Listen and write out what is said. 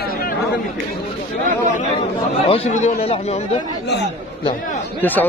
عشر دي ولا لحم يا عمده؟ لا. 9.